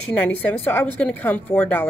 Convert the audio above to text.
$2.97, so I was going to come $4